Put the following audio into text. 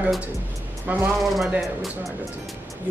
Go to? My mom or my dad? Which one I go to?